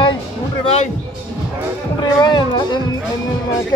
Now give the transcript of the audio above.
Un ribeye. Un ribeye en